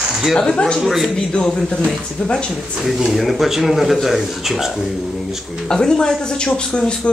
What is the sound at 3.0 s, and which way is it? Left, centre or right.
Speech, centre.